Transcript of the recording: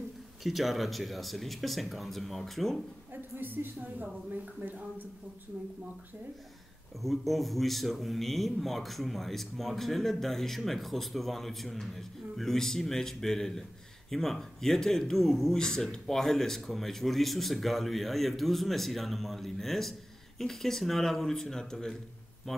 Քիչ առաջ էր ասել, ինչպես ենք անձը մաքրում։ Այդ հույսի շնորհիվ է, որ մենք մեր անձը փորձում ենք մաքրել։ Ով հույսը ունի, մաքրում է, իսկ մաքրելը դա հիշում եք խոստովանությունն էր, լույսի մեջ բերելը։ Հիմա, եթե դու հույսդ պահել ես քո մեջ, որ Հիսուսը գալու է եւ դու ուզում ես իրա նման լինես, ինքը քեզ հնարավորություն է տվել։